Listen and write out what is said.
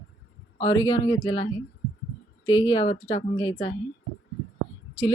Oregano घेतलेला आहे, तेही यावरती टाकून घ्यायचं आहे. चिली.